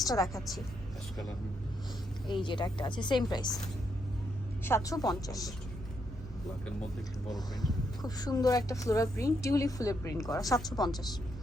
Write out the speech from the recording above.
দেখাচ্ছি। Ash colour. এই যেটা একটা আছে, সেম প্রাইস 750। ব্ল্যাকের মধ্যে একটু বড় প্রিন্ট। খুব সুন্দর একটা floral print, tulip ফুলের প্রিন্ট করা, 750।